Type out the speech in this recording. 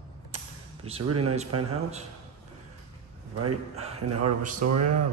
But it's a really nice penthouse, right in the heart of Astoria.